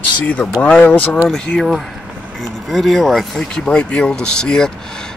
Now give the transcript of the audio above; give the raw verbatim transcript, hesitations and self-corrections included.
See the miles on here in the video. I think you might be able to see it.